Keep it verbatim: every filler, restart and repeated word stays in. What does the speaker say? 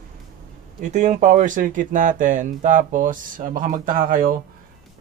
Ito yung power circuit natin. Tapos, uh, baka magtaka kayo,